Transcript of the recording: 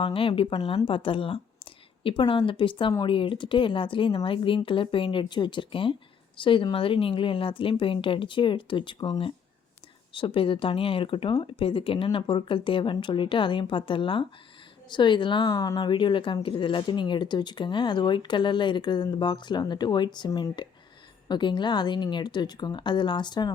வாங்க எப்படி பண்ணலான்னு பார்த்துடலாம். இப்போ நான் அந்த பிஸ்தா மூடியை எடுத்துகிட்டு எல்லாத்துலேயும் இந்த மாதிரி green colour paint அடித்து வச்சுருக்கேன். ஸோ இது மாதிரி நீங்களும் எல்லாத்துலேயும் பெயிண்ட் அடித்து எடுத்து வச்சுக்கோங்க. ஸோ இப்போ இது தனியாக இருக்கட்டும். இப்போ இதுக்கு என்னென்ன பொருட்கள் தேவைன்னு சொல்லிவிட்டு அதையும் பார்த்துடலாம். ஸோ இதெல்லாம் நான் வீடியோவில் காமிக்கிறது எல்லாத்தையும் நீங்கள் எடுத்து வச்சுக்கோங்க. அது ஒயிட் கலரில் இருக்கிறது அந்த பாக்ஸில் வந்துட்டு ஒயிட் சிமெண்ட்டு, ஓகேங்களா? அதையும் நீங்கள் எடுத்து வச்சுக்கோங்க. அது லாஸ்ட்டாக நான்